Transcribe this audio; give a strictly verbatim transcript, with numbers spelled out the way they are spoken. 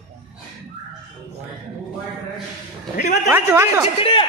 ಒತ್ತು, ಒತ್ತು.